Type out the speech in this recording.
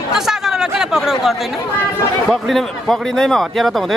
त्यो 7 जनालाई किन पक्राउ गर्दैन? पक्रिँदैमा हतियार त हुँदैन।